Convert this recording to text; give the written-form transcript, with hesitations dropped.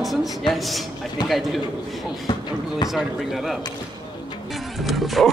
Yes, I think I do. Oh, I'm really sorry to bring that up.